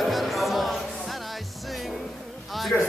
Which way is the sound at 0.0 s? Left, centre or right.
Centre.